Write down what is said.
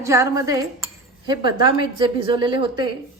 जारमध्ये हे बदाम आहेत जे भिजवलेले होते.